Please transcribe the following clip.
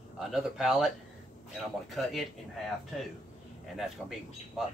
Another pallet, and I'm going to cut it in half too. And that's going to be my